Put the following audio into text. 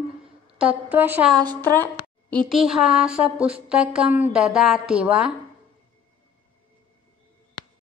तत्त्वशास्त्र इतिहासपुस्तकं ददाति वा?